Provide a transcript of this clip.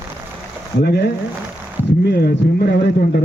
అలాగే స్విమ్మర్ ఎవరైతే ఉంటారో.